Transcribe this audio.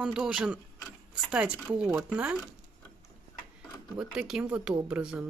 Он должен встать плотно, вот таким вот образом.